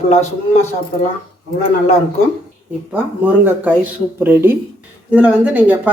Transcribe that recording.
சும்மா சாப்பிடலாம், அவ்வளோ நல்லாயிருக்கும். இப்போ முருங்கைக்காய் சூப் ரெடி. இதில் வந்து நீங்கள்